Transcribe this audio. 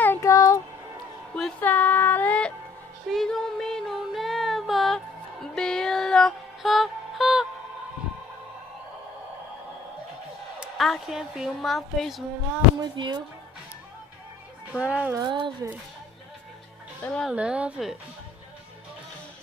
Can't go without it. Please don't mean no never be alone. I can't feel my face when I'm with you, but I love it. But I love it.